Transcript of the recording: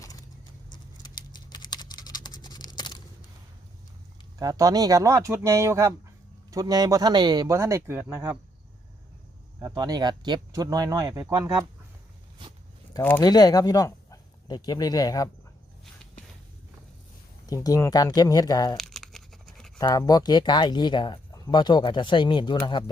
ก็ตอนนี้ก็รอชุดใหญ่อยู่ครับ ชุดใหญ่บ่ทันได้เกิดนะครับ ก็ตอนนี้ก็เก็บชุดน้อยๆไปก่อนครับ ก็ออกเรื่อยๆครับพี่น้อง ได้เก็บเรื่อยๆครับ จริงๆ การเก็บเห็ดก็ ถ้าบ่เกะกะอีหลีก็บ่โชคอาจจะใช้มีดอยู่นะครับ